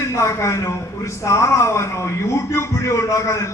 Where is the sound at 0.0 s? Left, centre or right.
Left.